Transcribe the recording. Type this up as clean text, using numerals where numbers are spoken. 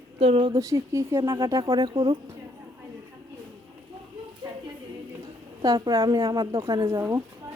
তো রোদসী কী কেনাকাটা করে করুক, তারপরে আমি আমার দোকানে যাব।